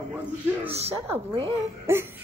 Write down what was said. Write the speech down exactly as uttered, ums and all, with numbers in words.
Shut up, Lynn.